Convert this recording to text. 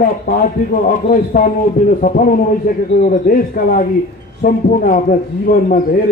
पार्टीको अग्रस्थानमा उभिन सफल हुनु भइसकेको एउटा देशका लागि सम्पूर्ण आफ्ना जीवनमा धेरै।